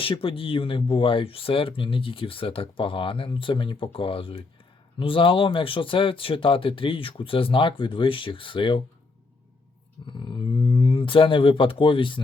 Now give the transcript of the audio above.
Події в них бувають в серпні, не тільки все так погане, ну це мені показують. Ну, загалом, якщо це читати трічку, це знак від вищих сил. Це не випадковість.